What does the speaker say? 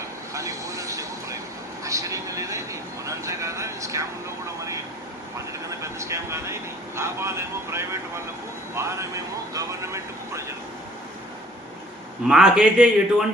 కానీ ఓనర్స్ ఏమో ప్రైవేట్. ఆశ్చర్యంగా లేదా ఇది? బొనాన్సా కాదా? స్కాముల్లో కూడా మరి అన్నిటికన్నా పెద్ద స్కామ్ కాదా ఇది? లాభాలేమో ప్రైవేట్ వాళ్లకు, భారమేమో గవర్నమెంట్కు, ప్రజలకు. మాకైతే ఎటువంటి